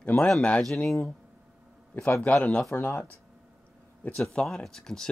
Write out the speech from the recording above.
Am I imagining if I've got enough or not? It's a thought, it's a